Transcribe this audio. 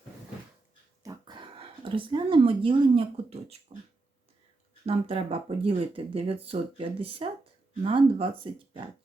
Так, розглянемо ділення куточком. Нам треба поділити 950 на 25.